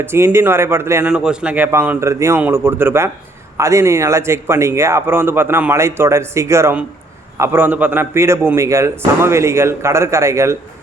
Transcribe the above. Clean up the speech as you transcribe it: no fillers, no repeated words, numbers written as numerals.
Indian வரைபடத்தில் என்னென்ன கொஸ்டின்லாம் கேட்பாங்கன்றதையும் உங்களுக்கு கொடுத்துருப்பேன். அதையும் நீங்கள் நல்லா செக் பண்ணிங்க. அப்புறம் வந்து பார்த்தோன்னா மலைத்தொடர், சிகரம், அப்புறம் வந்து பார்த்தோன்னா பீடபூமிகள், சமவெளிகள், கடற்கரைகள்.